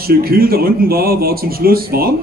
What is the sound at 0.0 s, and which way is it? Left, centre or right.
Speech, right.